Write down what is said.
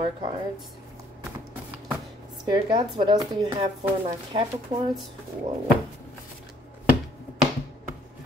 More cards. Spirit guides, what else do you have for my Capricorns? Whoa.